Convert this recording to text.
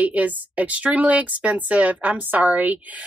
is extremely expensive. I'm sorry.